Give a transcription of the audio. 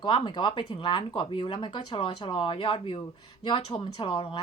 ว่าเหมือนกับว่าไปถึงล้านกว่าวิว แล้วมันก็ชะลอชะลอยอดวิว ยอดชมมันชะลอลงแล้ว